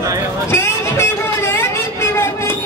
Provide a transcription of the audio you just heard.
Change favor ulit in favor of.